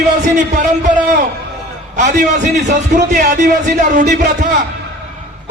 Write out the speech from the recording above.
આદિવાસીની પરંપરાઓ, આદિવાસીની સંસ્કૃતિ, આદિવાસીના રૂઢિ પ્રથા.